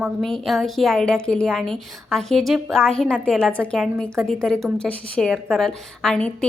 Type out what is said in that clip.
मग मी ही आयडिया केली आणि हे जे आहे ना तेलाचं कॅन, मी कधीतरी तुमच्याशी शेअर करल आणि ते.